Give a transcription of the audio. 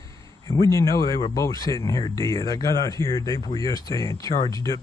And wouldn't you know, they were both sitting here dead. I got out here the day before yesterday and charged up